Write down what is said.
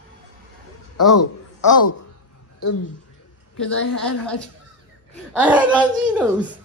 Oh, because I had hot Cheetos.